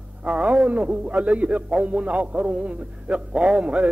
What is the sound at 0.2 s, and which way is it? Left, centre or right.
A man's voice, right.